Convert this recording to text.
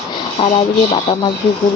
আর আজকে বাটা মাছগুলো।